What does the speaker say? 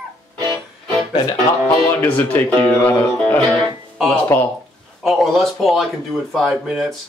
And how long does it take you on a Les Paul? Oh, a Les Paul I can do in 5 minutes.